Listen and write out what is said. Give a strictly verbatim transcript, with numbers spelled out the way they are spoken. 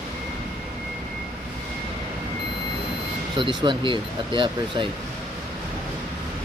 So this one here at the upper side.